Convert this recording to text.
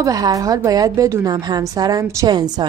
به هر حال باید بدونم همسرم چه انسانی.